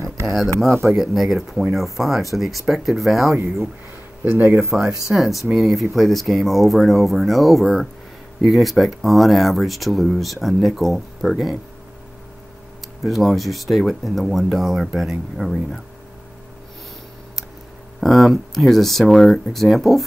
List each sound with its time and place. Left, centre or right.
0.8 s speech: centre
4.2 s speech: right
4.7 s speech: centre
13.0 s speech: centre
18.0 s speech: centre